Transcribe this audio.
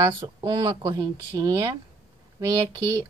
Faço uma correntinha, venho aqui,